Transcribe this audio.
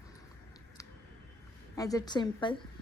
As it simple.